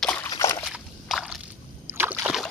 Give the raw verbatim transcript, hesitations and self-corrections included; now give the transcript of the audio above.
(no speech)